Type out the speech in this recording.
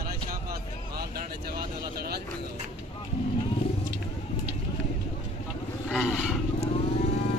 शाबाश, माल डांडे चवा दे।